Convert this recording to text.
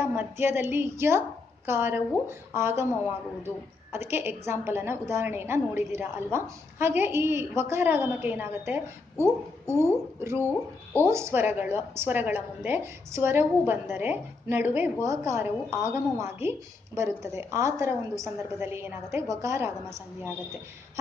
ಮಧ್ಯದಲ್ಲಿ ಯ ಕಾರವು ಆಗಮವಾಗುವುದು. ಅದಕ್ಕೆ ಎಕ್ಸಾಂಪಲನ್ನು, ಉದಾಹರಣೆಯನ್ನು ನೋಡಿದ್ದೀರಾ ಅಲ್ವಾ? ಹಾಗೆ ಈ ವಕಾರಾಗಮಕ್ಕೆ ಏನಾಗುತ್ತೆ? ಉ, ಊ, ರು, ಓ ಸ್ವರಗಳ ಮುಂದೆ ಸ್ವರವು ಬಂದರೆ ನಡುವೆ ವಕಾರವು ಆಗಮವಾಗಿ ಬರುತ್ತದೆ. ಆ ಥರ ಒಂದು ಸಂದರ್ಭದಲ್ಲಿ ಏನಾಗುತ್ತೆ? ವಕಾರಾಗಮ ಸಂಧಿ ಆಗುತ್ತೆ.